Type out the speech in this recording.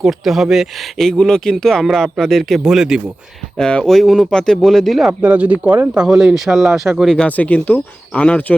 করতে হবে, এইগুলো কিন্তু আমরা আপনাদেরকে বলে দিব। ওই অনুপাতে বলে দিলে আপনারা যদি করেন তাহলে ইনশাল্লাহ আশা করি গাছে কিন্তু আনার চলে।